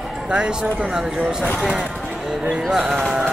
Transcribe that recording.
対象となる乗車券類は。